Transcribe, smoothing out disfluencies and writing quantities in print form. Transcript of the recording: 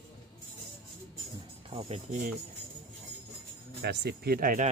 เข้าไปที่ 80 PSI ได้